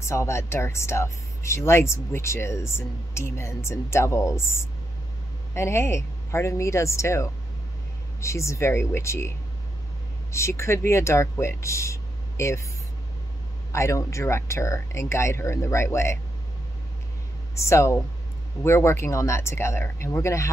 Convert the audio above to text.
All that dark stuff. She likes witches and demons and devils. And hey, part of me does too. She's very witchy. She could be a dark witch if I don't direct her and guide her in the right way. So we're working on that together, and we're going to